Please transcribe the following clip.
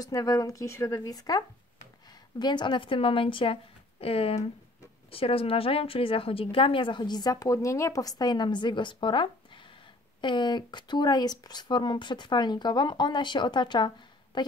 Warunki środowiska, więc one w tym momencie się rozmnażają, czyli zachodzi gamia, zachodzi zapłodnienie, powstaje nam zygospora, która jest formą przetrwalnikową. Ona się otacza tak